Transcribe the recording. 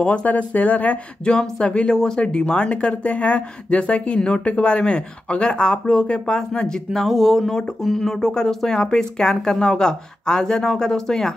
बहुत सारे सेलर हैं जो हम सभी लोगों से डिमांड करते हैं, जैसा कि नोट के बारे में अगर आप लोगों के पास ना जितना हो नोट, उन नोटों का दोस्तों यहाँ पे स्कैन करना होगा, आ जाना होगा दोस्तों। यहाँ।